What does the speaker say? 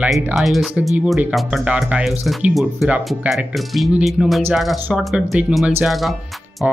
Light iOS का keyboard, एक आपका डार्क iOS का कीबोर्ड। फिर आपको कैरेक्टर प्रीव्यू देखने को मिल जाएगा, शॉर्टकट देखने को मिल जाएगा। और